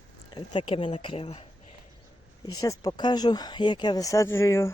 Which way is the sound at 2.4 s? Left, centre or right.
Centre.